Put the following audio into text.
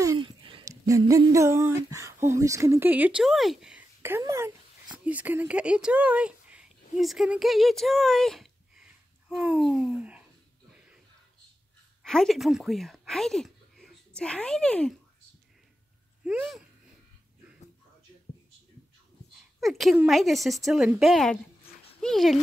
Dun dun dun. Oh, he's gonna get your toy. Come on. He's gonna get your toy. He's gonna get your toy. Oh. Hide it from Kuya. Hide it. Say hide it. Hmm? Well, King Midas is still in bed. He's a